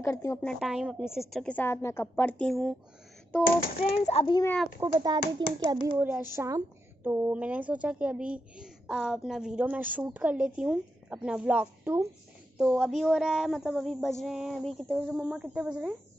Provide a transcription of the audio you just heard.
करती हूँ अपना टाइम अपनी सिस्टर के साथ, मैं कब पढ़ती हूँ। तो फ्रेंड्स अभी मैं आपको बता देती हूँ कि अभी हो रहा है शाम, तो मैंने सोचा कि अभी अपना वीडियो मैं शूट कर लेती हूँ, अपना व्लॉग 2। तो अभी हो रहा है, मतलब अभी बज रहे हैं, अभी कितने बज रहे हैं मम्मा, कितने बज रहे हैं?